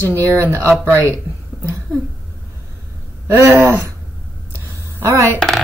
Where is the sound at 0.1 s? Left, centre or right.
Right.